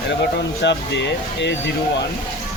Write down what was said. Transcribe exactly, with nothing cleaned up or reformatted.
এর বাটন চাপ দিয়ে এ জিরো ওয়ান।